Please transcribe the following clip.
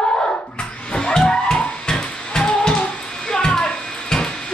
Oh, God!